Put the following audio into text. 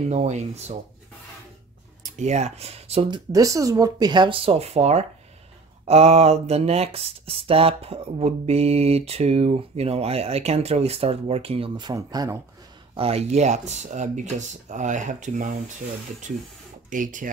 Annoying. So yeah, so this is what we have so far. The next step would be to, you know, I can't really start working on the front panel yet, because I have to mount the two ATI.